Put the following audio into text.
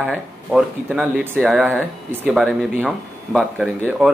है और कितना लेट से आया है, इसके बारे में भी हम बात करेंगे। और।